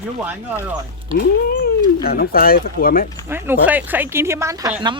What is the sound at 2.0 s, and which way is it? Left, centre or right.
Speech, left.